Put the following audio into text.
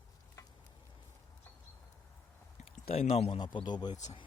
Та й нам вона подобається.